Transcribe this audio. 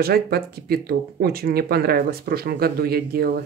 Сажать под кипяток. Очень мне понравилось. В прошлом году я делала.